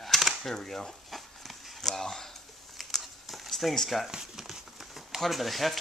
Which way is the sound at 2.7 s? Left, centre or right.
Centre.